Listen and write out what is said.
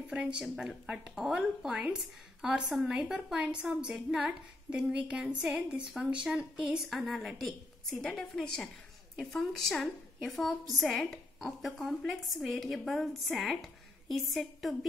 Differentiable at all points or some neighbor points of z naught, then we can say this function is analytic. See the definition. A function f of z of the complex variable z is said to be